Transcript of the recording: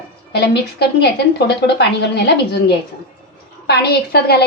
याला मिक्स करून घ्यायचं आणि थोडं थोडं पाणी घालून याला भिजवून घ्यायचं. पाणी एकसाथ घालायचं.